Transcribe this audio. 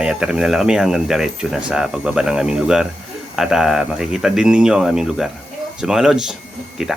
Terminal na kami hanggang diretso na sa pagbaba ng aming lugar. At makikita din ninyo ang aming lugar. So mga Lods, kita.